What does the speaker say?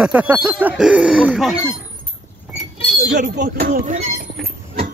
Oh God. I gotta buckle up.